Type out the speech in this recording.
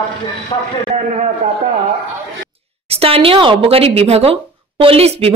ସ୍ଥାନୀୟ ଅବକାରୀ ବିଭାଗ, ପୋଲିସ ବିଭାଗ।